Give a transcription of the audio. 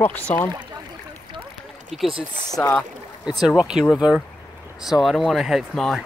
Crocs on because it's a rocky river, so I don't want to have my